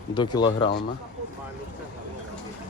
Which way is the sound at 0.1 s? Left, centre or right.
Centre.